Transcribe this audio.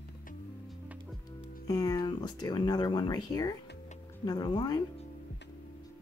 And let's do another one right here, another line.